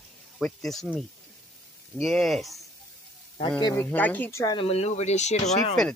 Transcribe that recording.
With this meat. Yes. I keep trying to maneuver this shit around. She finna.